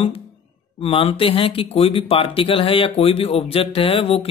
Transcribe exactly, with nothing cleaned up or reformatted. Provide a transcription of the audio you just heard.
हम मानते हैं कि कोई भी पार्टिकल है या कोई भी ऑब्जेक्ट है वो।